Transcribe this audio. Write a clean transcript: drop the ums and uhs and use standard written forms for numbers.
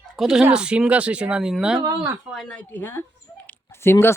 কত সুন্দর সিম গাছ হয়েছে নানির, না? সিম গাছ।